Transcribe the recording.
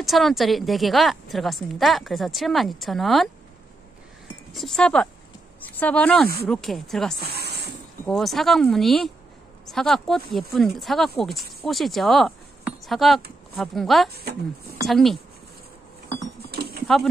7,000원짜리 4개가 들어갔습니다. 그래서 72,000원. 14번. 14번은 이렇게 들어갔어요. 그리고 사각무늬, 사각꽃, 예쁜 사각꽃이죠. 사각 화분과 장미 화분.